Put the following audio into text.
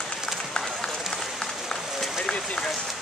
Way to be a team, guys.